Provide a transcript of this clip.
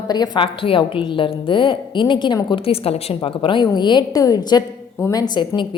பெரிய ஃபேக்ட்ரி அவுட்லெட்லேருந்து இன்றைக்கி நம்ம குர்த்திஸ் கலெக்ஷன் பார்க்க போகிறோம். இவங்க A to Z women's ethnic.